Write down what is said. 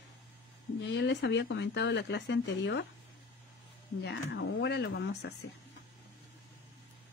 Ya yo les había comentado la clase anterior. Ya, ahora lo vamos a hacer.